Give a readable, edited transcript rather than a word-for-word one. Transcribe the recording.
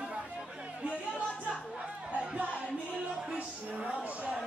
Yèyé lọ́jà, ẹ̀dá ẹ̀mí ló fi ṣèránṣẹ́.